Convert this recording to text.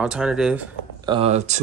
Alternative to.